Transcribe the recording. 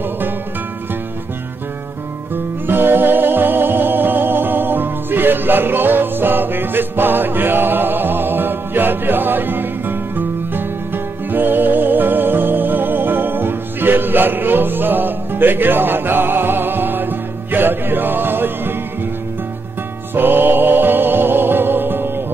Murcia es la rosa de España, ya, ya. Murcia es la rosa de Granada, ya, ya. Son.